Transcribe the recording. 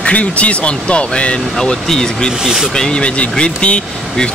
Cream cheese on top, and our tea is green tea. So can you imagine green tea with